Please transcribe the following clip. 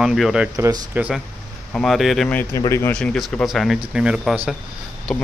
भी हो रहा है एक तरह से। हमारे एरिया में इतनी बड़ी मशीन किसके पास है नहीं जितनी मेरे पास है। तो।